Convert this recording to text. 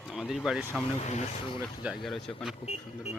আমাদেরই বাড়ির সামনে ভুবনেশ্বর বলে একটা জায়গা রয়েছে, ওখানে খুব সুন্দর।